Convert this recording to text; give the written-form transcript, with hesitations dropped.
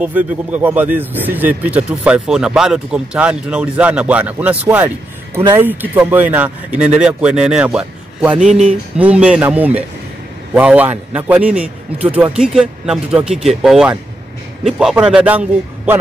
Vipi? Kumbuka kwamba this is CJ Peter 254 na bado tuko mtaani tunaulizana bwana. Kuna swali, kuna hii kitu ambayo inaendelea kuenenea bwana. Kwa nini mume na mume waoane? Na kwa nini mtoto wa kike na mtoto wa kike waoane? Nipo hapa na dadangu bwana.